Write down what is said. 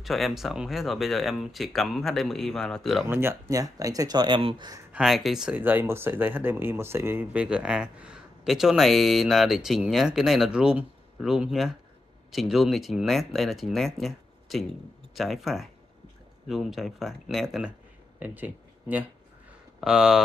Cho em xong hết rồi, bây giờ em chỉ cắm HDMI vào là tự động nó nhận nhé. Anh sẽ cho em hai cái sợi dây, một sợi dây HDMI, một sợi VGA. Cái chỗ này là để chỉnh nhé, cái này là zoom, zoom nhé. Chỉnh zoom thì chỉnh nét, đây là chỉnh nét nhé. Chỉnh trái phải, zoom trái phải, nét đây này, em chỉnh nhé.